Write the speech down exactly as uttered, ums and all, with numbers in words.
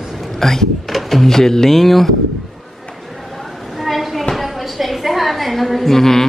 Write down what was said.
Ai, um gelinho. Acho que a gente já pode até encerrar, né? Uhum.